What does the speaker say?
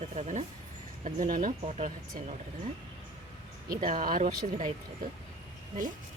ಅದನ್ನು ನಾನು ಪಾಟ್ ಒಳಗೆ ಹಚ್ಚೇನಿ ನೋಡ್ರಿ ಅದನ್ನು. ಇದು 6 ವರ್ಷದ ಗಿಡ ಐತ್ರಿ ಅದು. ಆಮೇಲೆ.